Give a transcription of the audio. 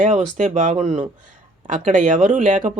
వస్తే బాగుణ్ణు. అక్కడ ఎవరూ లేకపో.